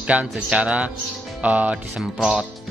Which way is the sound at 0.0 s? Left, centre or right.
Centre.